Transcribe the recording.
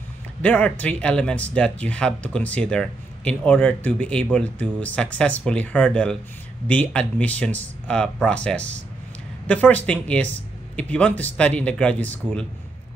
There are three elements that you have to consider in order to be able to successfully hurdle the admissions process. The first thing is, if you want to study in the graduate school,